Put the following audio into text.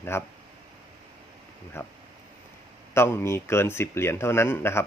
นะครับ ต้องมีเกิน 10 เหรียญเท่านั้นนะครับ